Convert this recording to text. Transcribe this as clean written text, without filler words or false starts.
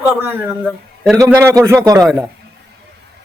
করবো না রমজান। এরকম যেন আর কোনো সময় করা হয় না।